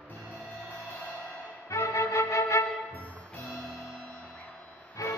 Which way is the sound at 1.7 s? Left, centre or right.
Left.